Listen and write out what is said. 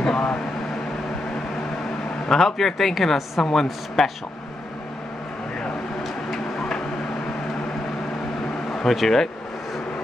I hope you're thinking of someone special. Yeah. Would you like?